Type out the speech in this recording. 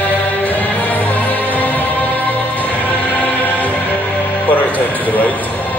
Quarter turn to the right.